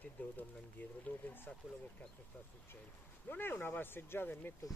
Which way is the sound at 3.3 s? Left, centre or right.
Left.